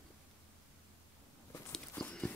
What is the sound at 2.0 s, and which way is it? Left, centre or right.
Horse, left.